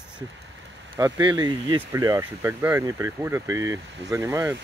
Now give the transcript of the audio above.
Отелей есть пляж, и тогда они приходят и занимают.